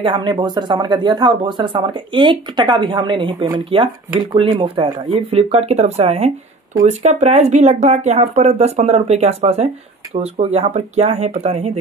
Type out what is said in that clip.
हमने बहुत सारे सामान का दिया था और बहुत सारे सामान का एक टका भी हमने नहीं पेमेंट किया, बिल्कुल नहीं मुफ्त आया था। ये फ्लिपकार्ट की तरफ से आए हैं, तो इसका प्राइस भी लगभग यहाँ पर 10-15 रुपये के आसपास है। तो उसको यहाँ पर क्या है पता नहीं।